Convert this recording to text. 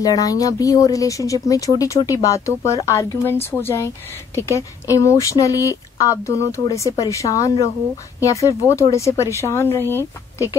लड़ाइयाँ भी हो रिलेशनशिप में, छोटी छोटी बातों पर आर्ग्यूमेंट्स हो जाएं, ठीक है। इमोशनली आप दोनों थोड़े से परेशान रहो या फिर वो थोड़े से परेशान रहें, ठीक है।